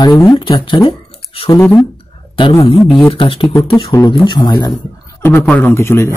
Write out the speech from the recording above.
Unit, 4 4 16 দিন। তার মানে বি এর কাজটি করতে 16 দিন সময় লাগবে। এবার পরের অঙ্কে চলে যাই।